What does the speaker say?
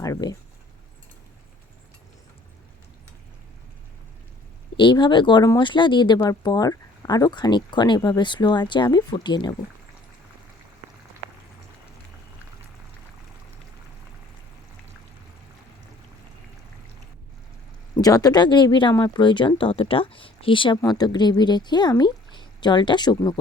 পারবে। এইভাবে গরম মশলা দিয়ে দেওয়ার পর আরও খানিকক্ষণ এভাবে স্লো আঁচে আমি ফুটিয়ে নেব। যতটা গ্রেভির আমার প্রয়োজন ততটা হিসাব মতো গ্রেভি রেখে আমি জলটা শুকনো।